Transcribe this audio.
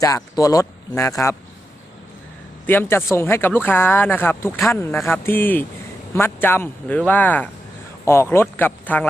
จากตัวรถนะครับ เตรียมจัดส่งให้กับลูกค้านะครับ ทุกท่านนะครับที่มัดจำหรือว่า ออกรถกับทาง